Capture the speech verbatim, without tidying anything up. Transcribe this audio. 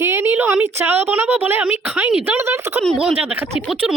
খেয়ে নিল, আমি চা বানাবো বলে আমি খাইনি। দাঁড়া দাঁড়া, তখন মজা দেখাচ্ছি প্রচুর।